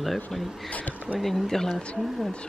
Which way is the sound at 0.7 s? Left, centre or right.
Left.